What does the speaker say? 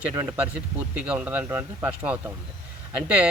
వచ్చేటువంటి పరిస్థితి పూర్తిగా ఉండదన్నటువంటి స్పష్టం అవుతూ ఉంది. అంటే.